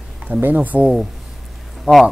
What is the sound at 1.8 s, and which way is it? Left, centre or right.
Speech, centre.